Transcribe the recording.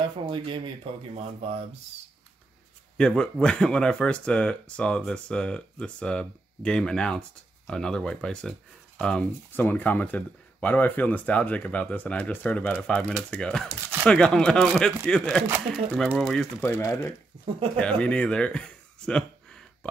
Definitely gave me Pokemon vibes. Yeah, but when I first saw this game announced, another White Bison, someone commented, "Why do I feel nostalgic about this? And I just heard about it 5 minutes ago." Like, I'm with you there. Remember when we used to play Magic? Yeah, me neither. So.